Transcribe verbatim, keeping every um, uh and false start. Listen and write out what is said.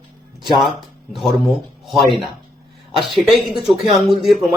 জাত ধর্ম হয় না, আর সেটাই কিন্তু চোখে আঙ্গুল দিয়ে প্রমাণ।